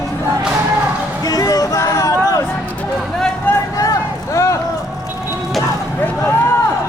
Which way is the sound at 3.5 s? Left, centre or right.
Left.